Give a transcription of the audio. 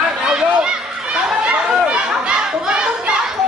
Tụi con.